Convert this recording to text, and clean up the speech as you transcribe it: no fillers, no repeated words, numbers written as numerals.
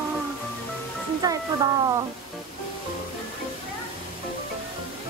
진짜 예쁘다.